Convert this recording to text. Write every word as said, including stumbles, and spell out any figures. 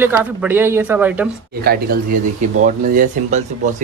काफ़ी बढ़िया है ये सब आइटम्स। एक आर्टिकल ये देखिए बॉट में ये सिंपल से बहुत।